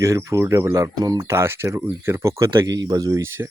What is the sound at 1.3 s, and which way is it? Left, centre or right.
Speech, right.